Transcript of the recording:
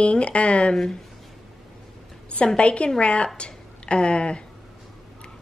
Some bacon wrapped